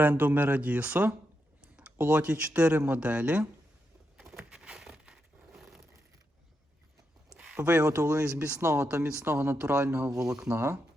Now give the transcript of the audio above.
Бренду Мерадісо. У лоті 4 моделі. Виготовлені з міцного та міцного натурального волокна.